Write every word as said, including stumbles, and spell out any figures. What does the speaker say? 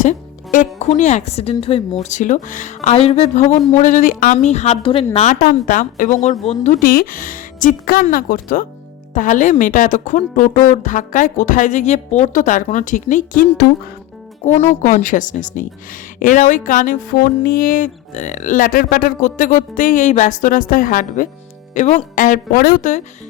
এক্ষুনি অ্যাক্সিডেন্ট হয়ে মরছিল। আয়ুর্বেদ ভবন মোড়ে যদি আমি হাত ধরে না টানতাম এবং ওর বন্ধুটি চিৎকার না করতো, তাহলে মেয়েটা এতক্ষণ টোটোর ধাক্কায় কোথায় যে গিয়ে পড়তো তার কোনো ঠিক নেই। কিন্তু কোনো কনসিয়াসনেস নেই। এরা ওই কানে ফোন নিয়ে ল্যাটার প্যাটার করতে করতেই এই ব্যস্ত রাস্তায় হাঁটবে এবং এরপরেও তো।